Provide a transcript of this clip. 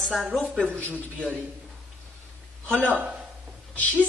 تصرف به وجود بیاریم. حالا چیزی.